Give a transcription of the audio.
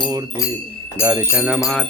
मूर्ती दर्शन.